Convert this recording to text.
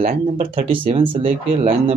Line number 37 से लेके line.